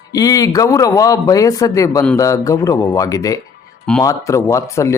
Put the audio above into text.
ಈ ಗೌರವ ಬಯಸದೆ ಬಂದ ಗೌರವವಾಗಿದೆ. ಮಾತೃ ವಾತ್ಸಲ್ಯ.